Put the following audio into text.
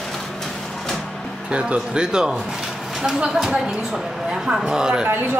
Και το τρίτο. Να τους τα μετακινήσω βέβαια. Ωραία.